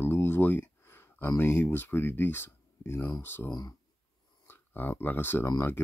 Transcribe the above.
Lose weight, I mean, he was pretty decent, you know. So, like I said, I'm not giving.